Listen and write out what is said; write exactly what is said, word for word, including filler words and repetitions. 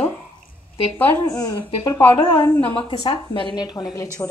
Paper pepper powder और नमक के साथ मैरिनेट होने के लिए छोड़ेंगे।